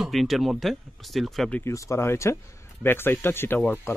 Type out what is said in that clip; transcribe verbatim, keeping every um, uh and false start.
প্রিন্টের মধ্যে silk fabric use করা হয়েছে, ব্যাক সাইডটা ছিটা ওয়ার্ক করা।